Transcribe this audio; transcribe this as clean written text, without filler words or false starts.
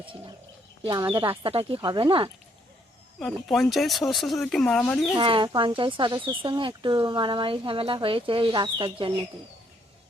ছিলাম কি আমাদের রাস্তাটা কি হবে না? পঞ্চায়েত সদস্যের সাথে কি মারামারি হয়েছে? হ্যাঁ, পঞ্চায়েত সদস্যের সঙ্গে একটু মারামারি ঝামেলা হয়েছে এই রাস্তার জন্যতে।